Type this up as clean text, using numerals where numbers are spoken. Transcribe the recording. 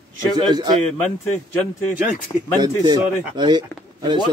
Shout out to Minty, Jinty, Minty, sorry. Right. And it's